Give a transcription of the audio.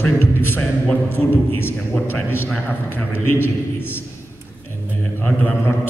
Trying to defend what voodoo is and what traditional African religion is. And although I'm not